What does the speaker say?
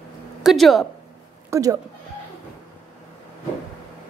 Good job. Good job.